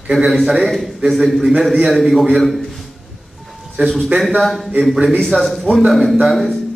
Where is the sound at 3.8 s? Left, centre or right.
Right.